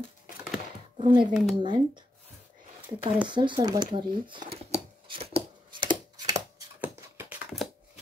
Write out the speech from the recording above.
Vreun eveniment pe care să-l sărbătoriți.